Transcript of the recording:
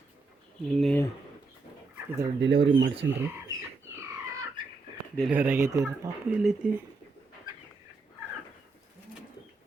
ನಿನ್ನೆ ಇದರ ಡೆಲಿವರಿ ಮಾಡ್ಸೀನಿ ರೀ. ಡೆಲಿವರಿ ಆಗೈತಿ. ಪಾಪು ಎಲ್ಲೈತಿ?